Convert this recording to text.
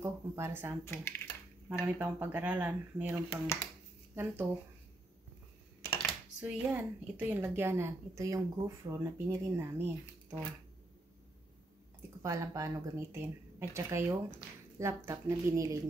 Ko kung para saan to. Marami pa akong pag-aralan. Meron pang ganito. So, yan. Ito yung lagyanan. Ito yung GoPro na pinili namin. Ito. Hindi ko pa alam paano gamitin. At saka yung laptop na binili.